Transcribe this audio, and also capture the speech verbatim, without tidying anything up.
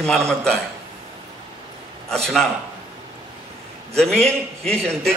मालमत्ता आहे, असणार. जमीन ही जनते.